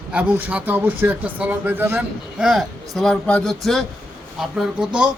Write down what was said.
এবং সাথে অবশ্যই একটা সালোয়ার পেয়ে যাবেন। হ্যাঁ, সালোয়ার প্রাইস হচ্ছে আপনার কত?